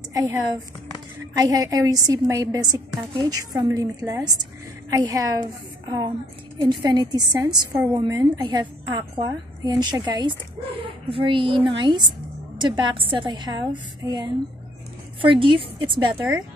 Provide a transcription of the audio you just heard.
I received my basic package from Limitless. I have Infinity Scents for women. I have Aqua. Ayan siya, guys. Very nice. The box that I have. Ayan. For gift, it's better.